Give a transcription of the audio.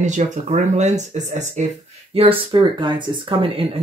Energy of the gremlins is as if your spirit guides is coming in and